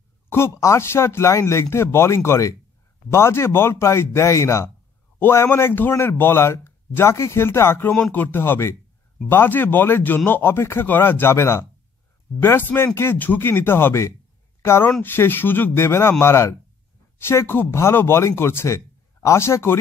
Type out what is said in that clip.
খুব আটসাট line লেংথে bowling করে, বাজে বল প্রায় দেয় না। ও এমন এক ধরনের বলার যাকে খেলতে আক্রমণ করতে হবে, বাজে বলের জন্য অপেক্ষা করা যাবে না। ব্যাটসম্যানকে ঝুঁকি নিতে হবে, কারণ সে সুযোগ দেবে না মারার। সে খুব ভালো বোলিং করছে, আশা করি।